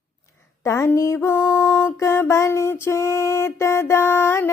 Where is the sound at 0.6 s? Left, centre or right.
Left.